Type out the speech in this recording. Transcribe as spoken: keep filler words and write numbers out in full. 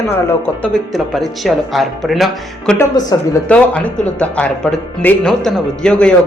ప్రయాణాలలో కొత్త వ్యక్తుల పరిచయాలు ఏర్పడిన కుటుంబ సభ్యులతో అనుకూలత ఏర్పడుతుంది. నూతన ఉద్యోగ.